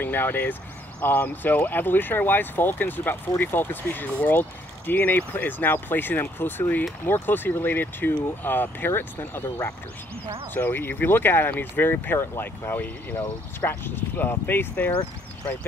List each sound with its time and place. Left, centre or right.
0.0 s speech: left
10.5 s speech: left